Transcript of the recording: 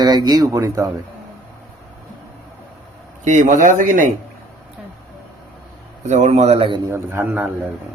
জায়গায় গিয়েই উপনীত হবে। কি মজা আছে কি নেই? আচ্ছা, ওর মজা লাগেনি, ওর ঘাড় নাড়লো এরকম।